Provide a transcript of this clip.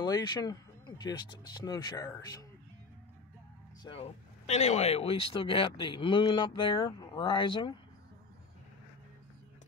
Just snow showers. So anyway, we still got the moon up there rising.